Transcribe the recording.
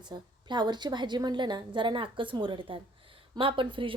फ्लावरची भाजी म्हणलं ना जरा नाकच मुरडतात. मग आपण फ्रीज.